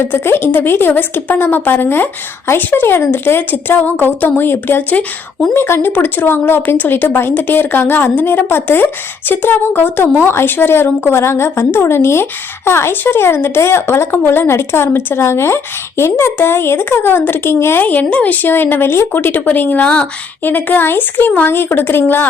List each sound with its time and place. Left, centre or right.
0.1 s a woman's voice: left